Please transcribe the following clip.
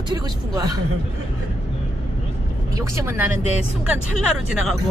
터뜨리고 싶은 거야. 욕심은 나는데 순간 찰나로 지나가고.